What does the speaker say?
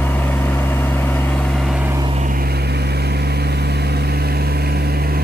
(no speech)